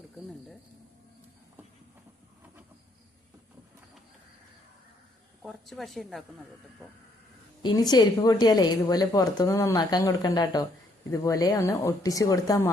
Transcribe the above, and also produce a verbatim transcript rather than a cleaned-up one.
കൊടുക്കുന്നുണ്ട്. കുറച്ച് പശ ഉണ്ടാക്കുന്നുള്ളൂ കേട്ടോ ഇപ്പോൾ. ഇനി ചെരുപ്പ് പൊട്ടിയാലേ ഇതുപോലെ പുറത്തൊന്നും നന്നാക്കാൻ കൊടുക്കണ്ട കേട്ടോ. ഇതുപോലെ ഒന്ന് ഒട്ടിച്ചു കൊടുത്താൽ.